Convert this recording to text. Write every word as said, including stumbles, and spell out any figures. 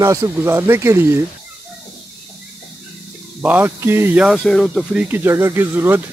मुनासिब गुजारने के लिए बाग की या सैर तफरीह की जगह की ज़रूरत।